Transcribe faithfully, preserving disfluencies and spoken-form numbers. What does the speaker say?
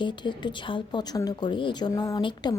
যেহেতু একটু ঝাল পছন্দ করি, এই জন্য অনেকটা।